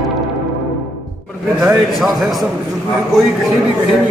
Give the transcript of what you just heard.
समर्पित है, एक साथ है, सब कोई कहीं भी।